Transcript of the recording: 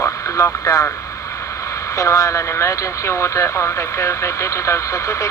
Lockdown. Meanwhile, an emergency order on the COVID digital certificate.